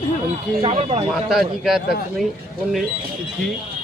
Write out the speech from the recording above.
उनकी माता जी का दसवीं पुण्य तिथि।